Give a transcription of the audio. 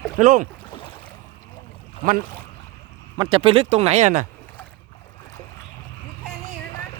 ไม่ลง มันจะไปลึกตรงไหนอ่ะนะ แค่นี้นะ